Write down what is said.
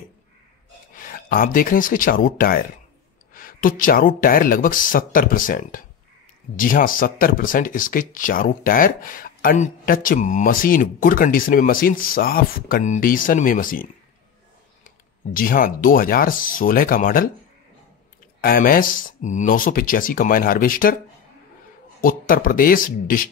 आप देख रहे हैं इसके चारों टायर, तो चारों टायर लगभग 70%, जी हां 70% इसके चारों tyre, untouch machine, good condition में मशीन, साफ कंडीशन में मशीन। जी हां, 2016 का model, MS 985 combine harvester, Uttar Pradesh.